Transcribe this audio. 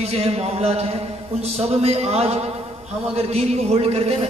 चीज़ें हैं, मामलात हैं, उन सब में आज हम अगर दीन को होल्ड करते हैं ना।